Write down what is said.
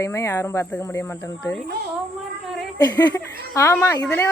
யாரும் பார்த்துக்க முடிய மாட்டேன்ட்டு. ஆமாம், இதுலேயே.